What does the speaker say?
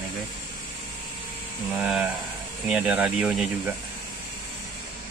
Nih guys. Nah, ini ada radionya juga.